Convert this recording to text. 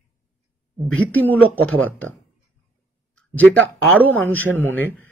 ভীতিমূলক কথাবার্তা, যেটা আরো মানুষের মনে।